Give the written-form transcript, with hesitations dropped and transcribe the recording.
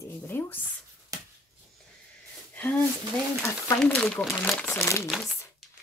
Anybody else? And then I finally got my mitts on these.